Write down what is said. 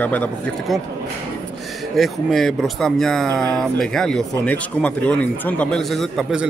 αποθηκευτικό. Έχουμε μπροστά μια μεγάλη οθόνη 6,3 ιντσών, τα bezel.